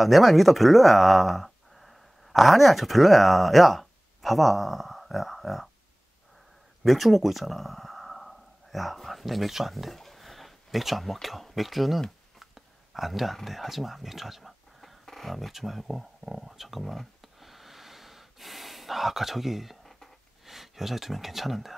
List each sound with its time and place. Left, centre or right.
0.0 s speech: centre
6.8 s speech: centre
12.4 s a sound: centre